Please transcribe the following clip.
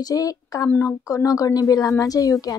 चाहिँ काम नगर्ने बेलामा चाहिँ you can.